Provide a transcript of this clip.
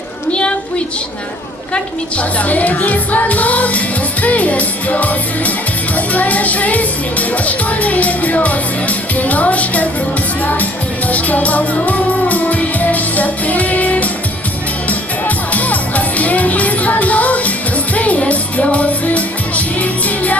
Необычно, как мечта. Последний звонок, простые слезы, светлая жизнь, школьные грезы. Немножко грустно, немножко волнуешься ты. Последний звонок, простые слезы, учителя.